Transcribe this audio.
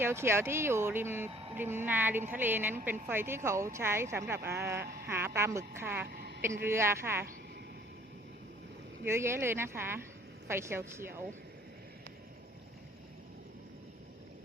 เขียวๆที่อยู่ริมนาริมทะเลนั้นเป็นไฟที่เขาใช้สำหรับ หาปลาหมึกค่ะ เป็นเรือค่ะ เยอะแยะเลยนะคะ ไฟเขียวๆ